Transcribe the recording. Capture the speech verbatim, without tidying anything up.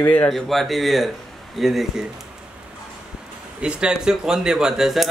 ये party wear, ये देखिए इस टाइप से कौन दे पाता है सर।